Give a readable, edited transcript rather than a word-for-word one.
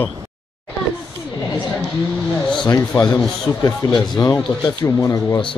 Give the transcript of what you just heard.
Sangue fazendo um super filezão. Tô até filmando agora.